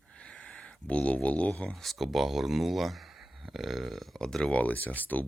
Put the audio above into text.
Було волого, скоба горнула, одривалися стовбури.